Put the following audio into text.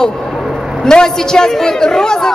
Ну а сейчас будет розыгрыш.